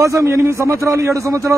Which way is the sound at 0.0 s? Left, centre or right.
Right.